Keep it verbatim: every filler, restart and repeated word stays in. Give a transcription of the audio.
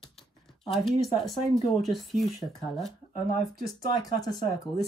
I've used that same gorgeous fuchsia colour and I've just die cut a circle. This